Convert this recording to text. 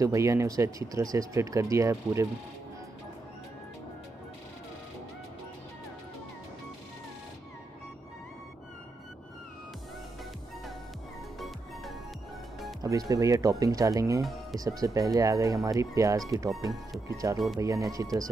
तो भैया ने उसे अच्छी तरह से स्प्रेड कर दिया है पूरे। अब इस पे भैया टॉपिंग्स डालेंगे। ये सबसे पहले आ गई हमारी प्याज की टॉपिंग, जो कि चारों ओर भैया ने अच्छी तरह से।